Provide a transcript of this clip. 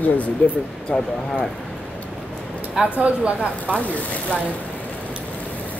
It's a different type of hot. I told you I got fired. Like.